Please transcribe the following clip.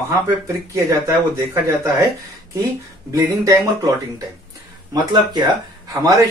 वहां पे प्रिक किया जाता है, वो देखा जाता है कि ब्लीडिंग टाइम और क्लॉटिंग टाइम। मतलब क्या, हमारे